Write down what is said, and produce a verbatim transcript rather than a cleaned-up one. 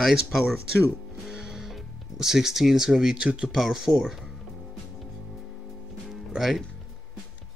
Nice power of two. sixteen is gonna be two to the power four, right?